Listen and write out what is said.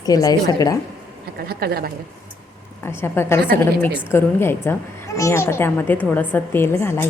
केला आहे सगळा. हात काढ, हात काढ जरा बाहेर. अशा प्रकारे सगळं मिक्स करून घ्यायचं आणि आता त्यामध्ये थोडंसं तेल घालायचं.